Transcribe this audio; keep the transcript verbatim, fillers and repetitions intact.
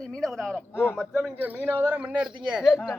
மீன் அவதாரம். ஓ, மச்சம் இங்க மீன் அவதாரம் முன்ன எடுத்தீங்க.